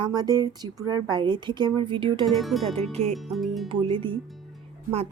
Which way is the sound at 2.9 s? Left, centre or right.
Right.